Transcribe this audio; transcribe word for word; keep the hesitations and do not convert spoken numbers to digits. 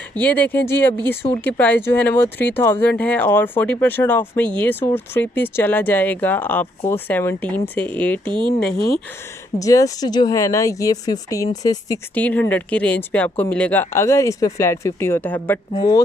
ये देखें जी, अब ये सूट की प्राइस जो है ना वो थ्री थाउजेंड है और forty percent of में ये suit three piece चला जाएगा आपको सेवनटीन से एटीन नहीं, जस्ट जो है ना ये फिफ्टीन से सिक्सटीन हंड्रेड की रेंज पे आपको मिलेगा अगर इस पे फ्लैट फिफ्टी होता है। But most.